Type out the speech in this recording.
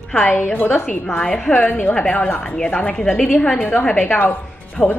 係好多時買香料係比較難嘅，但係其實呢啲香料都係比較普通。